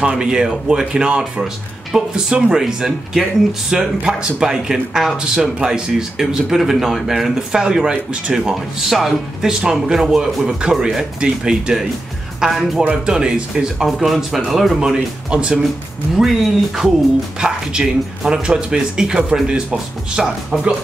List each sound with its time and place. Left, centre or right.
0.0 s speech: centre
8.8 s speech: centre
12.4 s speech: centre
12.9 s speech: centre
13.8 s speech: centre
14.8 s speech: centre
17.4 s speech: centre